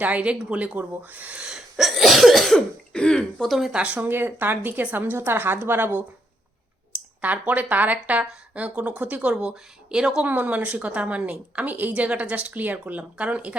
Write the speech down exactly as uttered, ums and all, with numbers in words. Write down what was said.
Direct বলে করব। প্রথমে তার সঙ্গে তার দিকে সমঝোতার হাত বাড়াবো, তারপরে তার একটা কোনো ক্ষতি করব, এরকম মন মানসিকতা আমার নেই। আমি এই জায়গাটা জাস্ট ক্লিয়ার করলাম, কারণ এখানে।